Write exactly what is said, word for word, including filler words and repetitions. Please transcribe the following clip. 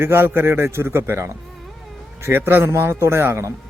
തിരുകാൽക്കരയുടെ ചുരുക്കപ്പേരാണ്. ക്ഷേത്ര നിർമ്മാണത്തോടെയാകണം.